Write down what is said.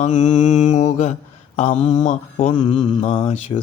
വാങ്ങുക അമ്മ ഒന്നാശ്വസിക്കുക.